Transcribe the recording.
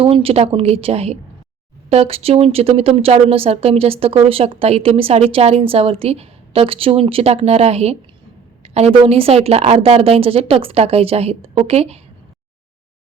उंची टाकून घ्यायची आहे. टक्सची उंची तुम्ही तुमच्या आवडीनुसार कमी जास्त करू शकता. इथे मी 4.5 इंचावरती टक्सची उंची टाकणार आहे आणि दोन्ही साईडला अर्धा अर्धा इंचाचे टक्स टाकायचे आहेत. ओके.